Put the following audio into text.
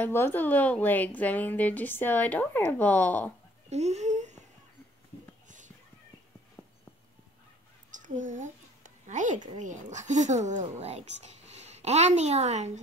I love the little legs. I mean, they're just so adorable. I agree. I love the little legs. And the arms.